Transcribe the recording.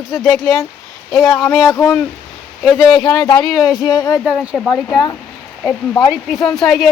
দেখলেন, আমি এখন এই যে এখানে দাঁড়িয়ে রয়েছি, ওই দেখেন সে বাড়িটা, এই বাড়ির পিছন সাইডে।